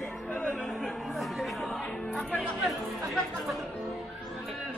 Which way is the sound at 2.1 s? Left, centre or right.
Left.